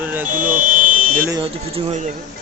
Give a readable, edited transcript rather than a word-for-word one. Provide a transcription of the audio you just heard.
র্যাকগুলো দিলেই হয়তো ফিটিং হয়ে যাবে।